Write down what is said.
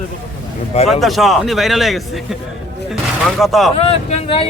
1400। উনি ভাইরাল হয়ে গেছে। কত?